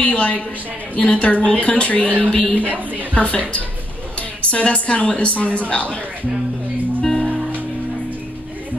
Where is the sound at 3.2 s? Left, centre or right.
Left.